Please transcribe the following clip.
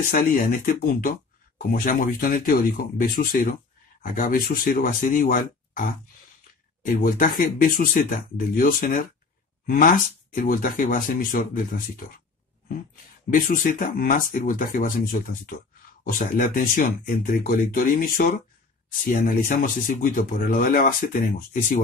Salida en este punto, como ya hemos visto en el teórico, B sub 0, acá B sub 0 va a ser igual a el voltaje B sub Z del diodo Zener más el voltaje base emisor del transistor. B sub Z más el voltaje base emisor del transistor. O sea, la tensión entre colector y emisor, si analizamos el circuito por el lado de la base, tenemos es igual.